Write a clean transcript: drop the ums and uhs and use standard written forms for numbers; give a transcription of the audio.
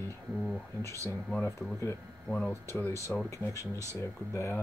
Ooh, interesting. Might have to look at it. One or two of these solder connections, just see how good they are.